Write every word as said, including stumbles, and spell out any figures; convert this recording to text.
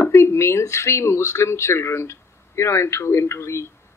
We mainstream Muslim children, you know, into, into the